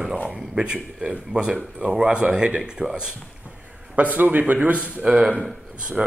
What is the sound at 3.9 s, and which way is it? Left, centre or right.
Speech, right.